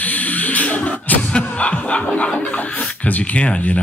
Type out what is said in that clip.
Because you can, you know.